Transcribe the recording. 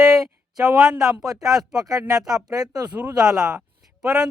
चव्हाण दाम्पत्यास पकडण्याचा प्रयत्न सुरू झाला, परंतु.